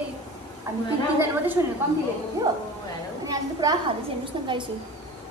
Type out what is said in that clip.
हामी तिनजना मात्रै छोरीहरू कम्ती लिएको थियो। अनि आज त पुरा खाँदैछ, हेर्नुहोस् न गाइसहरू।